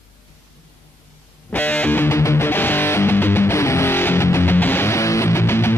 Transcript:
(no speech)